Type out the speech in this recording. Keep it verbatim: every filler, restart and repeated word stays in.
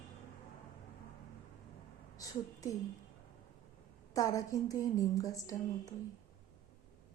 সত্যি তারা কিন্তু এই নিম গাছটার মতোই।